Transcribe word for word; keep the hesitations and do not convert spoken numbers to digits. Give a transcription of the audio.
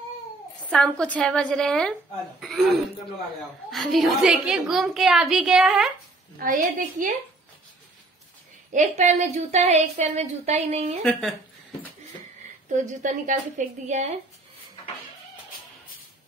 शाम को छह बज रहे हैं। अभी वो देखिए घूम के आ भी गया है। और ये देखिए एक पैर में जूता है, एक पैर में जूता ही नहीं है, तो जूता निकाल के फेंक दिया है।